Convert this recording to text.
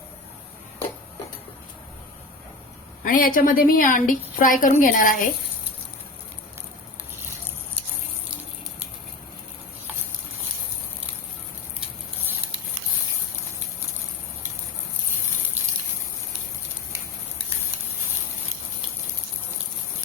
आणि याच्यामध्ये मी अंडी फ्राय करून घेणार आहे.